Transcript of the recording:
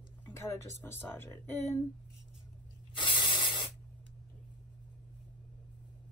And kind of just massage it in.